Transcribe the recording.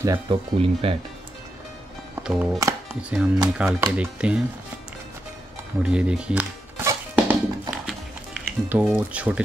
Laptop cooling pad. तो इसे हम निकाल के देखते हैं। और ये देखिए, दो छोटे